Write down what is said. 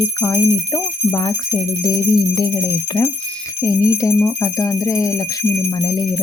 Coin ಇಟ್ಟು back side ದೇವಿ ಹಿಂದೆಗಡೆ ಇಟ್ಟರೆ ಎನಿ ಟೈಮು ಅದು ಅಂದರೆ ಲಕ್ಷ್ಮಿ ನಿಮ್ಮ ಮನೇಲೇ ಇರುತ್ತೆ.